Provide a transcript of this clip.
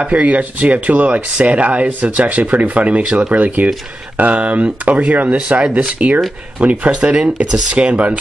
Up here, you guys see you have two little like sad eyes, so it's actually pretty funny, makes it look really cute. Over here on this side, this ear, when you press that in, it's a scan button.